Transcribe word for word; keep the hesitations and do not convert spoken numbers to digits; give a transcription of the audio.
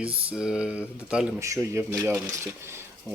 Із е, деталями, що є в наявності.